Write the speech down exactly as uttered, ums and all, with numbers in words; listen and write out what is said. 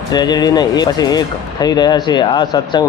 ટ્રેજેડીને એક પછી એક થઈ રહ્યા છે. આ સત્સંગ.